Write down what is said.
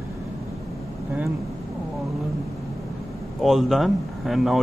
And all done. And now